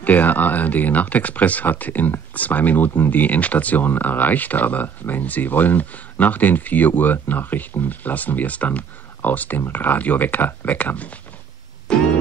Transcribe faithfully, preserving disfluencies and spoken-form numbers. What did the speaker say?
Der A R D Nachtexpress hat in zwei Minuten die Endstation erreicht, aber wenn Sie wollen, nach den vier Uhr Nachrichten lassen wir es dann aus dem Radiowecker weckern.